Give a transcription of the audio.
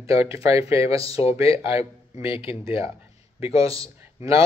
35 flavors sorbet I make in there, because now.